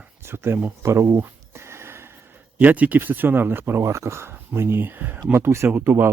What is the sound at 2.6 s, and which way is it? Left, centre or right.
Speech, right.